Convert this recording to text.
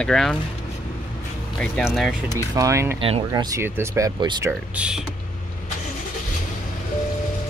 The ground right down there should be fine, and we're gonna see if this bad boy starts.